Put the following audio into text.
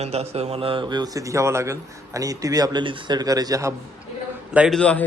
असं मला व्यवस्थित घ्यावं लागेल आणि TV आपल्याला सेट करायची. हा लाईट जो आहे.